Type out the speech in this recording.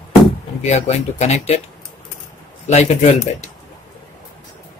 And we are going to connect it like a drill bit.